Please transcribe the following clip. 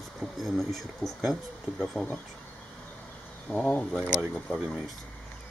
Spróbujemy i sierpówkę sfotografować. O, zajęła jego prawie miejsce.